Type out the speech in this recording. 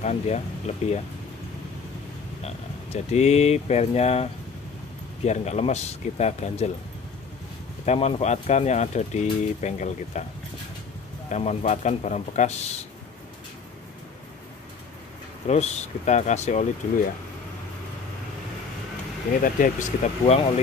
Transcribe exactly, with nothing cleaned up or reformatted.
Kan dia lebih ya. Nah, jadi pernya biar nggak lemes kita ganjel. Kita manfaatkan yang ada di bengkel kita. Kita manfaatkan barang bekas. Terus kita kasih oli dulu ya. Ini tadi habis kita buang oli.